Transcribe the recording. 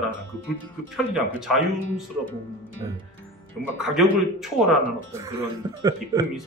그 편리함, 그 자유스러움, 정말 가격을 초월하는 어떤 그런 기쁨이.